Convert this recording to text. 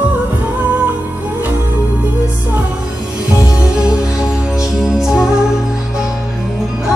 Takkan bisa cinta.